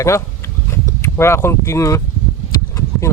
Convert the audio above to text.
กเนาะ เวลาคนกิน